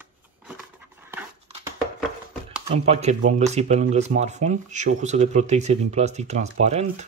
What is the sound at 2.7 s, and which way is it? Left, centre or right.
Speech, right.